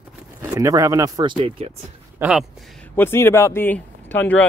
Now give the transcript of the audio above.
Can never have enough first aid kits. What's neat about the Tundra